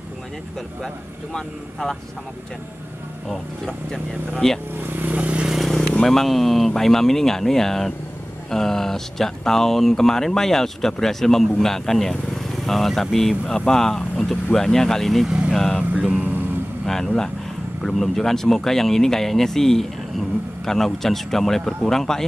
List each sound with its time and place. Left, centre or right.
0.8 s speech: centre
3.3 s speech: centre
4.8 s vehicle: right
5.5 s vehicle: centre
5.9 s speech: centre
15.2 s speech: centre
15.5 s speech: centre
16.8 s speech: centre